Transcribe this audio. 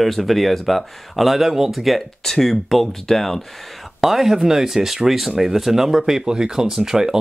Series of videos about, and I don't want to get too bogged down. I have noticed recently that a number of people who concentrate on